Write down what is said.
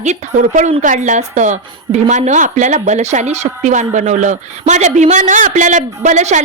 आगीत होरपळून काढलं असतं. भीमानं आपल्याला बलशाली, शक्तिवान बनवलं. माझ्या भीमानं आपल्याला बलशाली.